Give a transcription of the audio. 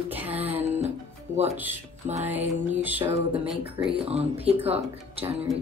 You can watch my new show, The Makery, on Peacock, January